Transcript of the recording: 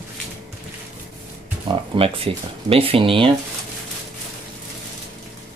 Ó, como é que fica? Bem fininha.